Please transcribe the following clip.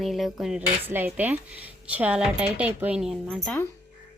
కొన్ని డ్రెస్సులు అయితే చాలా టైట్ అయిపోయినాయి అన్నమాట.